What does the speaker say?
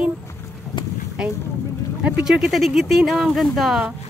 Ay, picture kita digitin. Oh, ang ganda.